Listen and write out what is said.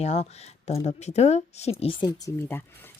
또 높이도 12cm입니다.